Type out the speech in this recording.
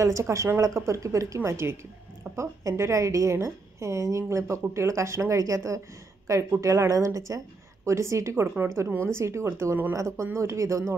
വെച്ചാൽ കഷ്ണങ്ങളൊക്കെ പെറുക്കി പെറുക്കി മാറ്റി വയ്ക്കും. അപ്പോൾ എന്റെ ഒരു ഐഡിയയാണ്, നിങ്ങളിപ്പോൾ കുട്ടികൾ കഷ്ണം കഴിക്കാത്ത കുട്ടികളാണെന്നുണ്ടെച്ചാൽ ഒരു സീറ്റ് കൊടുക്കണോടത്ത് ഒരു 3 സീറ്റ് കൊടുത്തു കൊണ്ടു അതൊക്കെ ഒന്ന് ഒരു വിധം ഒന്ന്.